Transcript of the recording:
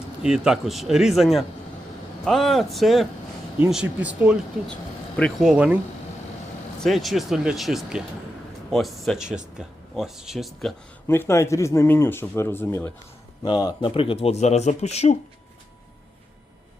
І також різання. А це інший пістоль тут прихований. Це чисто для чистки. Ось ця чистка. Ось чистка. У них навіть різне меню, щоб ви розуміли. Наприклад, от зараз запущу.